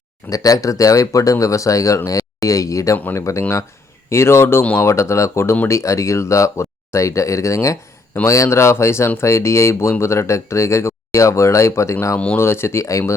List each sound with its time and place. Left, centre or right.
0.3 s a man's voice: left
12.1 s speech: centre
12.4 s speech: left